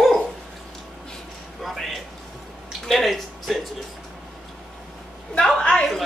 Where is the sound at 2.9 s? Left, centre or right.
Centre.